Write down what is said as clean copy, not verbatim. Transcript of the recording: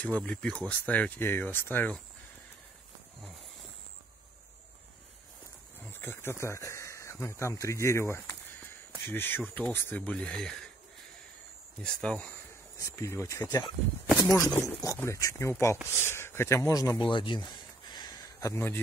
Облепиху оставить, я ее оставил. Вот как-то так. Ну и там три дерева чересчур толстые были, я их не стал спиливать. Хотя можно было, ох, блядь, чуть не упал. Хотя можно было одно дерево.